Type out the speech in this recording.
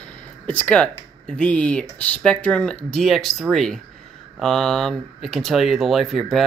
It's got the Spectrum DX3. It can tell you the life of your battery.